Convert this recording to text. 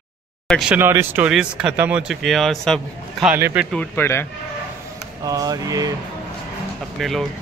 Action और stories ख़त्म हो चुकी हैं और सब खाने पे टूट पड़े हैं। और ये अपने लोग।